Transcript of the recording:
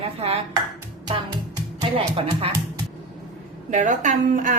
นะคะ ตำให้แหลกก่อนนะคะ เดี๋ยวเราตำ